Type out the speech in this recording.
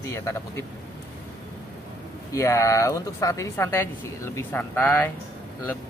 Ya tanda kutip. Ya untuk saat ini santai aja sih, lebih santai, lebih.